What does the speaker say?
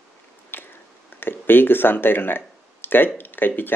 កិច្ច2គឺសន្តិរណកិច្ច កិច្ចពិចា